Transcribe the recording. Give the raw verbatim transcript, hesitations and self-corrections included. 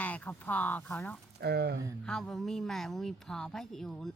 เขาพอเขาเนาะ เออ เฮาบ่มีแม่บ่มีพ่อไผสิอยู่.